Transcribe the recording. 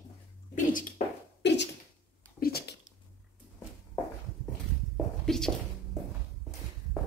Biricik, biricik, biricik, biricik.